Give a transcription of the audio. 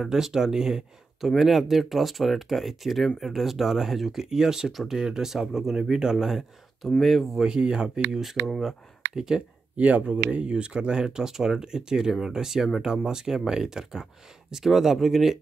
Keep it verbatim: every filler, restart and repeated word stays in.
Address डालनी है। तो मैंने अपने ट्रस्ट वॉलेट का इथेरियम एड्रेस डाला है, जो कि E R C twenty address आप लोगों ने भी डालना है, तो मैं वही यहाँ पे यूज़ करूँगा, ठीक है। ये आप लोगों ने यूज़ करना है trust wallet Ethereum address या मेटामास्क या माई ईथर का। इसके बाद आप लोगों ने।